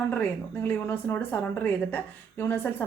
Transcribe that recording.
ചെയ്യുന്നു. നിങ്ങൾ യൂണിവേഴ്സിനോട് സറണ്ടർ ചെയ്തിട്ട് യൂണിവേഴ്സൽ.